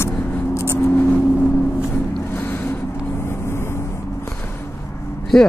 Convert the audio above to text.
Yeah.